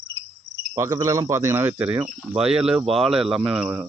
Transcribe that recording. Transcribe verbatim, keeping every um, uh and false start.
பக்கத்துலலாம் பார்த்தீங்கன்னாவே தெரியும், வயல் வாழை எல்லாமே.